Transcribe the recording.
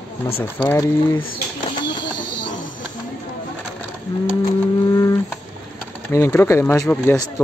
Más safaris. Miren, creo que de Matchbox ya es